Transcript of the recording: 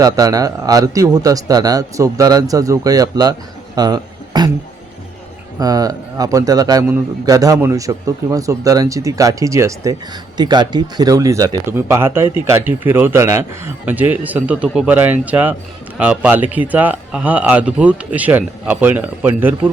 जाताना आरती होत असताना चोपदारांचा जो काही आपला आपण त्याला काय म्हणू, गधा म्हणू शकतो किंवा चोपदारांची ती काठी जी असते ती काठी फिरवली जाते. तुम्ही पाहताय ती काठी फिरवताना म्हणजे संत तुकोबारायांच्या पालखीचा हा अद्भुत क्षण आपण पंढरपूर.